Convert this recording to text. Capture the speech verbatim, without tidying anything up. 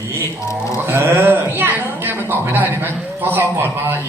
อ๋อ เออ แก้แก้มันตอบไม่ได้ดีไหมเพราะคราวก่อนมา